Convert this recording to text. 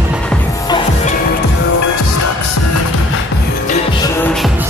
Hear the children.